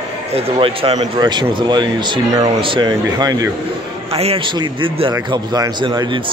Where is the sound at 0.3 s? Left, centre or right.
Right.